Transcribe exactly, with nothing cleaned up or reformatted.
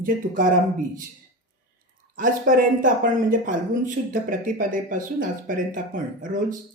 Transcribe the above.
म्हणजे तुकाराम बीज. आजपर्यंत आपण म्हणजे फाल्गुन शुद्ध प्रतिपदेपासून आजपर्यंत आपण रोज.